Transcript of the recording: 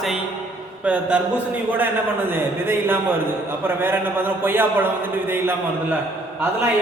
இப்போ தர்பூசணி கூட என்ன பண்ணுது? விதை இல்லாமல் வருது. அப்புறம் வேற என்ன பார்த்தோம்னா கொய்யாப்பழம் வந்துட்டு விதை இல்லாமல் வருதுல்ல. அதெல்லாம்.